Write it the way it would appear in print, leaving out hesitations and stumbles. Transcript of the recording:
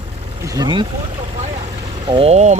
หิน โอ้